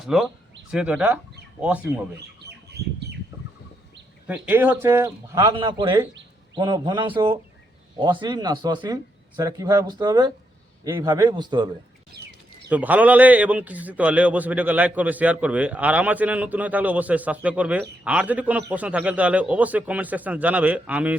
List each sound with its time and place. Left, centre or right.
0.0 s a man's voice: centre
2.7 s bird: right
4.3 s speech: centre
12.1 s bird: right
12.6 s a man's voice: centre